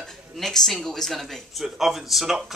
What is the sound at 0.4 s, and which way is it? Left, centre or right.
Speech, centre.